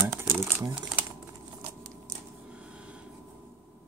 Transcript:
It looks like.